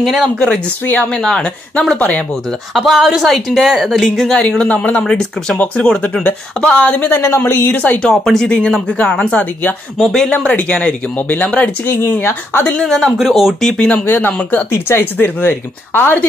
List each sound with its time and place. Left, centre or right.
0.0 s speech: centre
0.8 s a woman's voice: centre
2.7 s a woman's voice: centre
7.1 s speech: left
8.0 s a woman's voice: centre
11.9 s speech: left
12.7 s speech: centre
14.0 s speech: left